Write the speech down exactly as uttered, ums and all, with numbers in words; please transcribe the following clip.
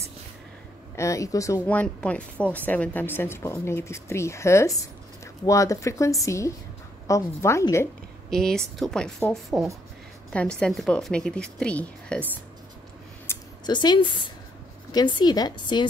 Uh, equals to one point four seven times ten to the power of negative three hertz, while the frequency of violet is two point four four times ten to the power of negative three hertz. So since you can see that since